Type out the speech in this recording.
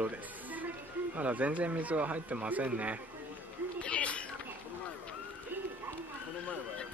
です。まだ全然水は入ってませんね。